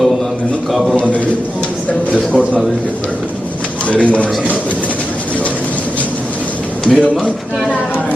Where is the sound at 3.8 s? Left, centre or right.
Left.